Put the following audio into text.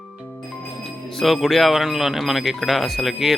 so గుడి ఆవరణలోనే మనకి ఇక్కడ అసలుకి